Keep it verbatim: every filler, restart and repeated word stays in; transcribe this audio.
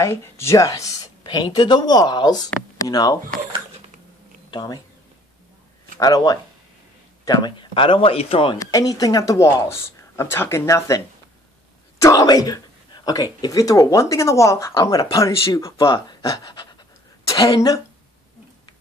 I just painted the walls, you know. Tommy, I don't want, Tommy, I don't want you throwing anything at the walls. I'm talking nothing. Tommy! Okay, if you throw one thing in the wall, I'm gonna punish you for uh, ten.